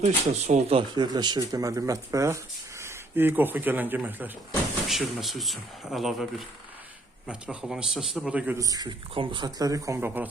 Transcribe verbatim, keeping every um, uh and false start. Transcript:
Burada isə solda yerləşir deməli mətbəx. İyi qoxu gələn yeməklər bişirilməsi üçün əlavə bir mətbəx olan hissəsidir. Burada gördüyünüz kimi kombi xətləri, kombi aparatı.